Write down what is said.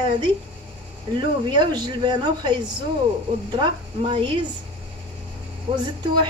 هذه اللوبيا والجلبانه وخيزو والذرة maïs، وزدت واحد.